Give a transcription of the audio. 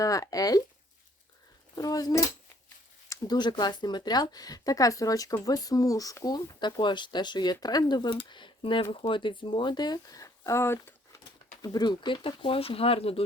На L розмір. Дуже класний матеріал. Така сорочка в смужку, також те, що є трендовим, не виходить з моди. От, брюки також гарно дуже.